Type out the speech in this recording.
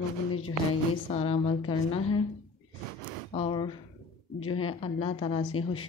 लोगों ने जो है ये सारा अमल करना है और जो है अल्लाह ताला से खुश।